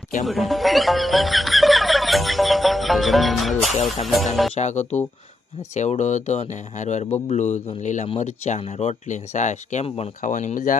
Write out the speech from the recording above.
કેમ પણ જમવામાં હતું સેવ ટામેટાનું શાક હતું અને સેવડો હતો અને હારવાર બબલું હતું અને લીલા મરચાં અને રોટલી અને છાશ. કેમ પણ ખાવાની મજા.